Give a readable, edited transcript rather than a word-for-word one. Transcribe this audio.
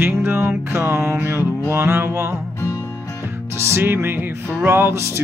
Kingdom come, you're the one I want to see me for all the stupid.